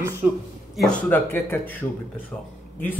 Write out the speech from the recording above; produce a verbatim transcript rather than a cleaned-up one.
Isso, isso daqui é ketchup, pessoal. Isso.